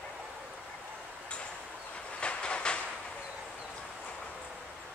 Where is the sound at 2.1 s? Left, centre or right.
Left.